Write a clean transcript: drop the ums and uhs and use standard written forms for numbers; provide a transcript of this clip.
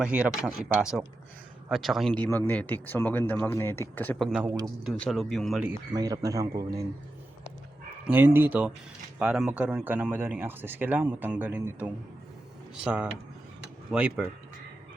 Mahirap siyang ipasok at saka hindi magnetic. So maganda magnetic kasi pag nahulog dun sa loob yung maliit, mahirap na siyang kunin. Ngayon dito, para magkaroon ka ng madaling access, kailangan mo tanggalin itong sa wiper.